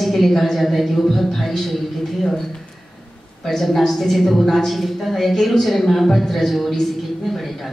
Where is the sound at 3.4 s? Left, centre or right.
Centre.